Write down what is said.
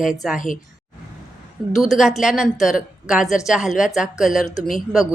घ्यायचं आहे. दूध घातल्यानंतर गाजरच्या हलव्याचा कलर तुम्ही बघू.